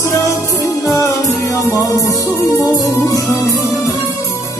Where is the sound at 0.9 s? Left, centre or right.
Left.